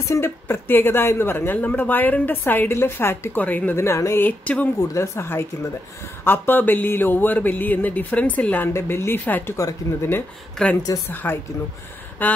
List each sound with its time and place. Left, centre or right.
0.1 s a woman's voice: left
3.7 s speech: left
4.2 s a woman's voice: left
4.9 s a woman's voice: left; by 8.6 s centre
8.7 s speech: left
9.6 s speech: left
10.6 s a woman's voice: centre
11.3 s a woman's voice: left